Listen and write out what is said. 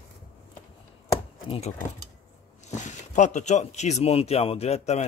Ecco qua. Fatto ciò, ci smontiamo direttamente.